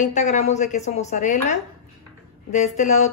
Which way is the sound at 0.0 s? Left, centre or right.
Centre.